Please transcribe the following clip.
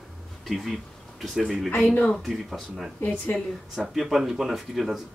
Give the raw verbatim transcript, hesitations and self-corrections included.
T V, tuseme ile I know. T V personality. I tell you. Sasa pia pale nilikuwa nafikiria.